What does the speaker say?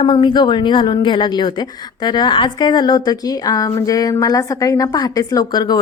मग मी गवळणी घालून घ्यायला लागले होते. तर आज काय झालं होतं की म्हणजे मला सकाळी ना पहाटेच लवकर.